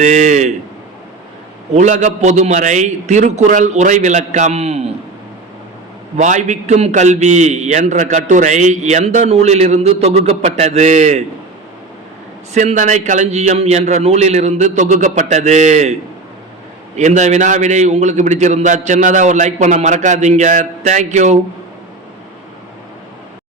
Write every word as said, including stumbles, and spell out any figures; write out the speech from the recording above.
உலக பொதுமறை திருக்குறள் உரை விளக்கம். வாய்விக்கும் கல்வி என்ற கட்டுரை எந்த நூலிலிருந்து தொகுக்கப்பட்டது? சிந்தனை களஞ்சியம் என்ற நூலிலிருந்து தொகுக்கப்பட்டது. இந்த வினாவிடை உங்களுக்கு பிடிச்சிருந்தா சின்னதாக ஒரு லைக் பண்ண மறக்காதீங்க. Thank you.